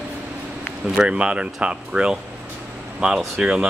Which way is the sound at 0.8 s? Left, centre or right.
Centre.